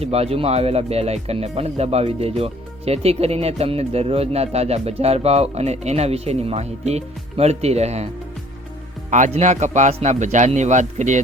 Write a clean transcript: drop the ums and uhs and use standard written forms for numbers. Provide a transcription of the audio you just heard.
બાજુમાં આવેલા બેલ આઇકનને પણ દબાવી દેજો, જેથી કરીને તમને દરરોજના તાજા બજાર ભાવ અને એના વિશેની માહિતી મળતી રહે. આજના કપાસના બજારની વાત કરીએ.